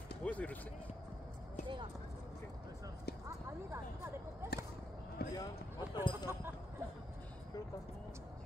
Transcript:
어디서 이랬지? 내가. 아, 아니다. 네가 내 거 뺏어. 미안. 왔다 왔다. 그렇다.